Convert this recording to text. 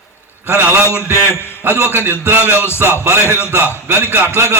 కానీ అలా ఉంటే అది ఒక నిద్రా వ్యవస్థ బలహీనత. కనుక అట్లాగా.